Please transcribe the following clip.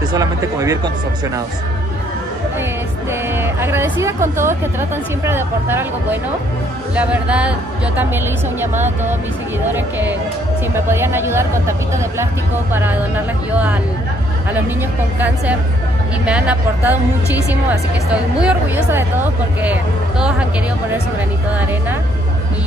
De solamente convivir con tus aficionados. Agradecida con todos que tratan siempre de aportar algo bueno. La verdad, yo también le hice un llamado a todos mis seguidores que si me podían ayudar con tapitos de plástico para donarles yo a los niños con cáncer, y me han aportado muchísimo, así que estoy muy orgullosa de todos porque todos han querido poner su granito de arena.